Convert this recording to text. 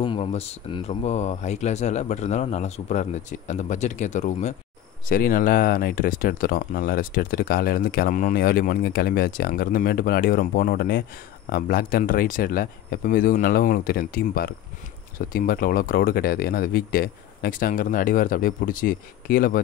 Room ரொம்ப ரொம்ப high கிளாஸாக இல்லை, பட் இருந்தாலும் நல்லா சூப்பராக இருந்துச்சு. அந்த பட்ஜெட்டுக்கு ஏற்ற ரூமு. சரி, நல்லா நைட் ரெஸ்ட் எடுத்துட்டோம். நல்லா ரெஸ்ட் எடுத்துகிட்டு காலையிலேருந்து கிளம்பணும்னு ஏர்லி மார்னிங்கே கிளம்பியாச்சு. அங்கேருந்து மேட்டுப்பாளையம் அடிவாரம் போன உடனே black Thunder right சைடில் எப்பவுமே இது நல்லா உங்களுக்கு தெரியும், theme park. So theme பார்க்கில் அவ்வளோ க்ரௌடு கிடையாது, ஏன்னா அது week day. Next அங்கேருந்து அடிவாரத்தை அப்படியே பிடிச்சி கீழே.